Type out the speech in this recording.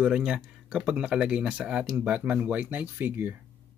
Niya kapag nakalagay na sa ating Batman White Knight figure.